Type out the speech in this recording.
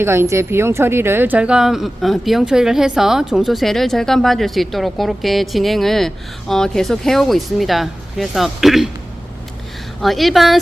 이제 비용 처리를 해서 종소세를 절감받을 수 있도록 그렇게 진행을 계속 해오고 있습니다. 그래서 일반